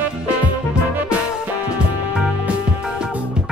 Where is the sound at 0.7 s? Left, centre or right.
Right.